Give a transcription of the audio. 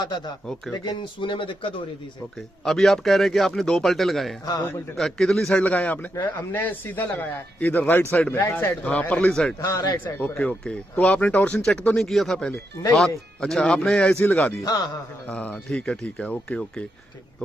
आता था, लेकिन सूने में दिक्कत हो रही थी इसे। ओके, अभी आप कह रहे हैं कि आपने दो पलटे लगाए हैं। हाँ। कितनी साइड लगाए हैं आपने? हमने सीधा लगाया है। इधर राइट साइड में? Right side. हाँ, परली साइड। हाँ, right side. Okay okay, तो आपने टॉर्शन चेक तो नहीं किया था पहले? नहीं। अच्छा, आपने ऐसे ही लगा दिए। हाँ। हाँ, ठीक है, ओके ओके। तो।